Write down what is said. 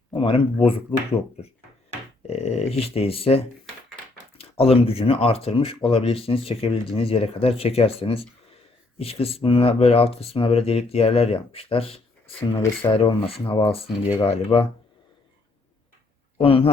Umarım bir bozukluk yoktur. Hiç değilse alım gücünü artırmış olabilirsiniz. Çekebildiğiniz yere kadar çekerseniz. İç kısmına böyle, alt kısmına böyle delikli yerler yapmışlar. Isınma vesaire olmasın, hava alsın diye galiba. Onun